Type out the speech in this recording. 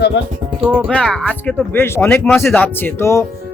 তো ভাইয়া আজকে তো বেশ অনেক মাসে যাচ্ছে, তো।